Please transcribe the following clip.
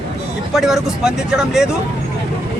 ఇప్పటి వరకు స్పందించడం లేదు.